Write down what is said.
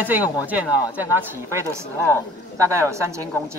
这个火箭啊，在它起飞的时候，大概有3000公斤。